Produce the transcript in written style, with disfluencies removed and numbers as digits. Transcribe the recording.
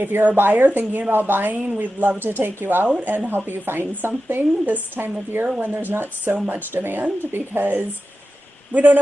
If you're a buyer thinking about buying, we'd love to take you out and help you find something this time of year when there's not so much demand, because we don't know.